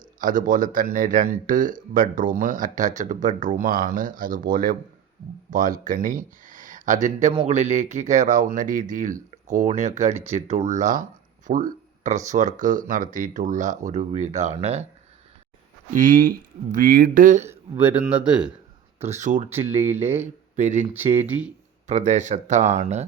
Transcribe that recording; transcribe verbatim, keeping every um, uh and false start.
അതുപോലെ തന്നെ രണ്ട് ബെഡ്റൂം അറ്റാച്ച്ഡ് ബെഡ്റൂമാണ്. അതുപോലെ ബാൽക്കണി, അതിന്റെ മുകളിലേക്ക് കയറാവുന്ന രീതിയിൽ കോണിയൊക്കെ അടിച്ചിട്ടുള്ള full truss work നടത്തിയിട്ടുള്ള ഒരു വീടാണ്. ഈ വീട് വരുന്നത് തൃശ്ശൂർ ജില്ലയിലെ പെരിഞ്ചേരി പ്രദേശത്താണ്.